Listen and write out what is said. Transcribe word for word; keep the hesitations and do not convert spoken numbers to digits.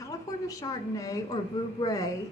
California Chardonnay, or Vouvray,